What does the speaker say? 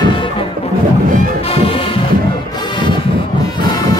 (no speech)